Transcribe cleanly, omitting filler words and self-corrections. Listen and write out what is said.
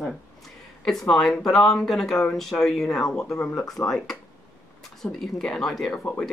So it's fine, but I'm going to go and show you now what the room looks like so that you can get an idea of what we're